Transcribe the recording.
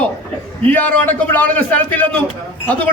ERO അടക്കമുള്ള ആളുകൾ സ്ഥലത്തില്ലെന്നും അതുകൊണ്ട്.